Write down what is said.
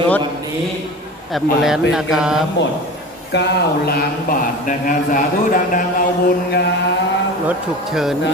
รถ วันนี้ Ambulance นะครับ ทั้งหมด 9 ล้านบาทนะครับ สาธุดังๆเอาบุญครับ รถฉุกเฉิน